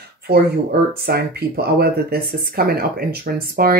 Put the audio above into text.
for you earth sign people. However, this is coming up and transpiring.